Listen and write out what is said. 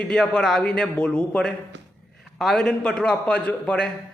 Media પર આવીને બોલવું પડે, આવેદનપત્રો આપવા પડે.